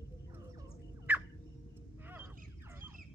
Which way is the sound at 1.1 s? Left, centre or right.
Centre.